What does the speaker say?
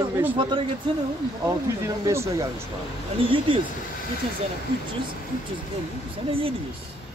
Oğlum fatura getirsene oğlum. 625 lira gelmiş bana. Hani 700. Geçen sene 300, 350, bu sene 700.